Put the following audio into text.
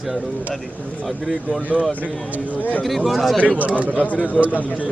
Agri gold, agri gold.